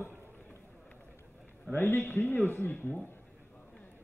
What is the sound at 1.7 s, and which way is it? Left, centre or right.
Speech, left.